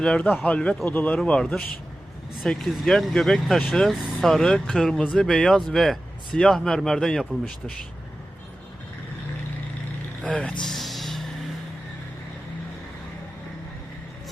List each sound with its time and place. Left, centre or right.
0.4 s speech: centre
10.2 s speech: centre
10.7 s music: centre